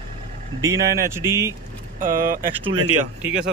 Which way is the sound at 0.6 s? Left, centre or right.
Centre.